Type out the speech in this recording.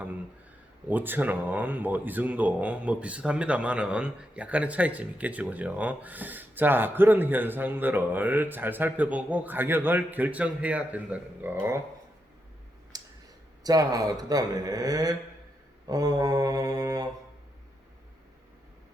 한 5,000원 뭐 이 정도 뭐 비슷합니다만은 약간의 차이점이 있겠죠, 그죠? 자, 그런 현상들을 잘 살펴보고 가격을 결정해야 된다는 거. 자, 그 다음에.